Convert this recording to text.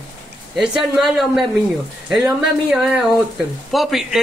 Ese no es el hombre mío. El hombre mío es otro. Popi,